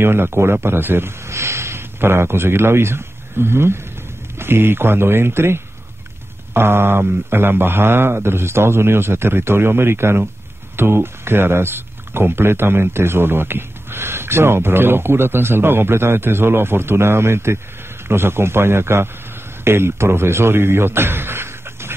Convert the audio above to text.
En la cola para conseguir la visa. Y cuando entre a la embajada de los Estados Unidos, a territorio americano, tú quedarás completamente solo aquí. no, pero Sí, qué no. locura tan salvaje. No, completamente solo. Afortunadamente nos acompaña acá el profesor idiota.